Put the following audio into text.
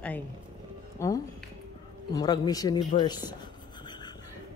Ay. Oh? Murag Miss Universe.